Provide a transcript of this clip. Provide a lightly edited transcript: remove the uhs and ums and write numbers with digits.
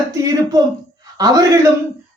இருப்போம். அவர்களும்.